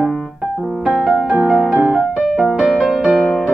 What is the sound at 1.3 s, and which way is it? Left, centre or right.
Music, centre.